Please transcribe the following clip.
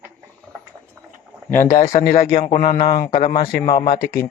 Yan, dahil sa nilagyan ko na ng kalamansi mga kamatik,